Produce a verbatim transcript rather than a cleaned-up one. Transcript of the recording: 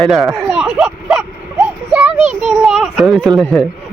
এটা ছবি তুলে। ছবি তুলে।